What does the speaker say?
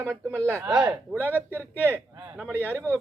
மட்டுமல்ல, உலகத்திற்கு நம்முடைய அறிமுக.